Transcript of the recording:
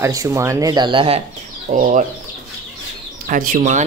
अंशुमान ने डाला है और अंशुमान।